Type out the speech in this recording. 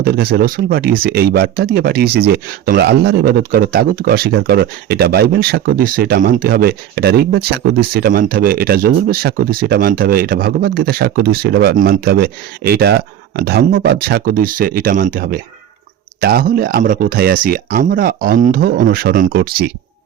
কাছে রসুল পাঠিয়েছে, এই বার্তা দিয়ে পাঠিয়েছে যে তোমরা আল্লাহর ইবাদত করো, তাগুতকে অস্বীকার করো। এটা বাইবেল সাক্ষ্য দিচ্ছে, এটা মানতে হবে। এটা ঋগ্বেদ সাক্ষ্য দিচ্ছে, এটা মানতে হবে। এটা যজুর্বেদ সাক্ষ্য দিচ্ছে, এটা মানতে হবে। এটা ভগবদ গীতা সাক্ষ্য দিচ্ছে, এটা মানতে হবে। এটা ধম্মপদ সাক্ষ্য দিচ্ছে, এটা মানতে হবে। তাহলে আমরা কোথায় আছি? আমরা অন্ধ অনুসরণ করছি।